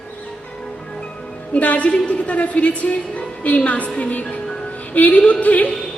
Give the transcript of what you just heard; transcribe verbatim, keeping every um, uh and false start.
দার্জিলিং থেকে তারা ফিরেছে এই মাস তিনেক। এরই মধ্যে।